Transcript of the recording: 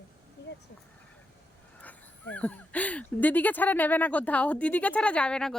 ঠিক আছে। দিদিকে ছাড়া নেবে না কোথাও, দিদিকে ছাড়া যাবে না।